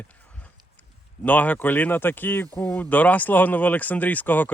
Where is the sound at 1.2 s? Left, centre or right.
Centre.